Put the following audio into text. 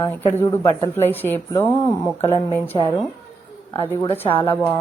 ఇక్కడ చూడు బటర్ఫ్లై షేప్లో మొక్కలను పెంచారు, అది కూడా చాలా బాగుంది.